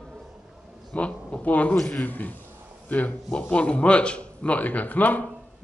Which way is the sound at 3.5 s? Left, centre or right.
Left.